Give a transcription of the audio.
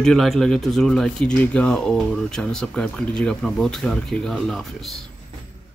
Video like लगे तो ज़रूर लाइक कीजिएगा और चैनल सब्सक्राइब कर लीजिएगा। अपना बहुत ख्याल रखिएगा। अल्लाह हाफ़िज़।